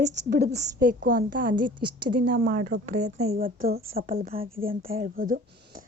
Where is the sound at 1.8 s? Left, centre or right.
Right.